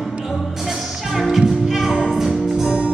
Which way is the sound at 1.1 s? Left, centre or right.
Centre.